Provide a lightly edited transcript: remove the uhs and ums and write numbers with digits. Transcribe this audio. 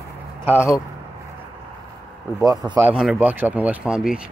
Tahoe we bought for 500 bucks up in West Palm Beach.